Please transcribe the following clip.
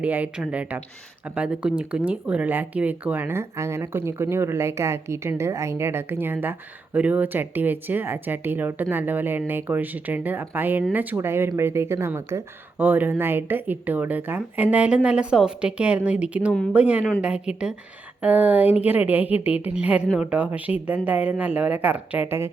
ആയിട്ടുണ്ട് കേട്ടോ. അപ്പോൾ അത് കുഞ്ഞി കുഞ്ഞി ഉരുളാക്കി വെക്കുവാണ്. അങ്ങനെ കുഞ്ഞി കുഞ്ഞി ഉരുളയൊക്കെ ആക്കിയിട്ടുണ്ട്. അതിന്റെ ഇടയ്ക്ക് ഞാൻ എന്താ ഒരു ചട്ടി വെച്ച് ആ ചട്ടിയിലോട്ട് നല്ലപോലെ എണ്ണയൊക്കെ ഒഴിച്ചിട്ടുണ്ട്. അപ്പോൾ ആ എണ്ണ ചൂടായി വരുമ്പോഴത്തേക്ക് നമുക്ക് ഓരോന്നായിട്ട് ഇട്ട് കൊടുക്കാം. എന്തായാലും നല്ല സോഫ്റ്റൊക്കെ ആയിരുന്നു. ഇതിക്ക് മുമ്പ് ഞാൻ ഉണ്ടാക്കിയിട്ട് എനിക്ക് റെഡിയായി കിട്ടിയിട്ടില്ലായിരുന്നു കേട്ടോ. പക്ഷേ ഇതെന്തായാലും നല്ലപോലെ കറക്റ്റായിട്ടൊക്കെ.